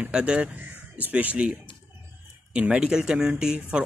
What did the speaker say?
other, especially in medical community. For